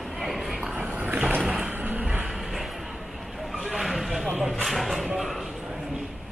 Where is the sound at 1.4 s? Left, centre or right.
Centre.